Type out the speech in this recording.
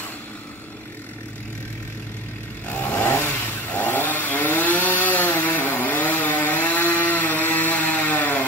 (no speech)